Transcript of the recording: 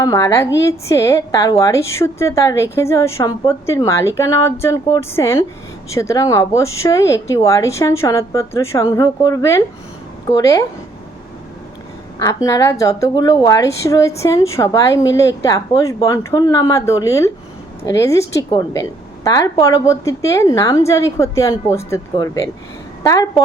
মারা গিয়েছে তার ওয়ারিশ সূত্রে তার রেখে যাওয়া সম্পত্তির মালিকানা অর্জন করছেন, সুতরাং অবশ্যই একটি ওয়ারিশান সনদপত্র সংগ্রহ করবেন। করে আপনারা যতগুলো ওয়ারিশ রয়েছেন সবাই মিলে একটি আপোষ বন্টননামা দলিল রেজিস্ট্রি করবেন। তার পরবর্তীতে নামজারি খতিয়ান প্রস্তুত করবেন। তারপর।